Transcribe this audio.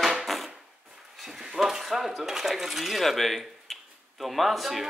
Ziet er prachtig uit hoor. Kijk wat we hier hebben. Dalmatiër.